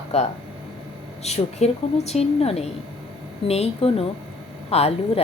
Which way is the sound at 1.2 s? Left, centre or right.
Left.